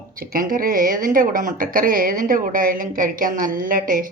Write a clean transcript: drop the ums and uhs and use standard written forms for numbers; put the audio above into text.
Chicken കറി ഏതിന്റെ കൂടെ, മുട്ടക്കറി ഏതിന്റെ കൂടെ ആയാലും കഴിക്കാൻ നല്ല ടേസ്റ്റ്.